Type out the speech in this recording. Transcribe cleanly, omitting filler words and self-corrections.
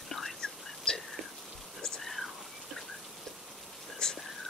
Noise of it, the sound of it, the sound.